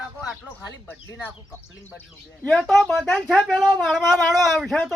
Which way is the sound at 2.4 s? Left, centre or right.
Centre.